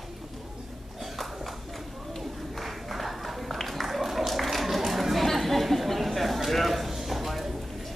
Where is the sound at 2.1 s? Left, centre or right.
Centre.